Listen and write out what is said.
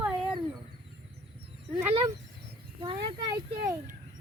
പോയായിരുന്നു. ഇന്നലെ മഴയൊക്കെ ആയിട്ടേ.